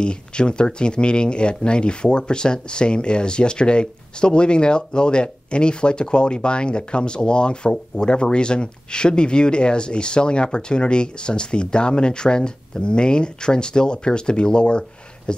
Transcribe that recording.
June 13th meeting at 94%, same as yesterday. Still believing, though, that any flight to quality buying that comes along for whatever reason should be viewed as a selling opportunity, since the dominant trend, the main trend, still appears to be lower as